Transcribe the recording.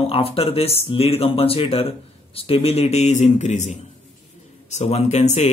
After this lead compensator, stability is increasing. So one can say